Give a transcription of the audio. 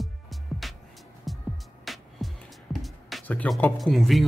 Isso aqui é o copo com vinho.